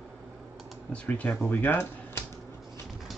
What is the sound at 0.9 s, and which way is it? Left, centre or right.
Speech, centre.